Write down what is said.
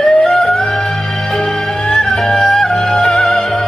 (no speech)